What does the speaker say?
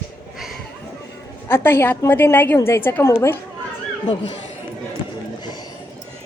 आता हे आतमध्ये नाही घेऊन जायचं का मोबाईल? बघू.